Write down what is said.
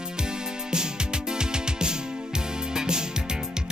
(no speech)